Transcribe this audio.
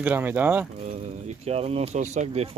Рамеда? 2,5dan sotsak.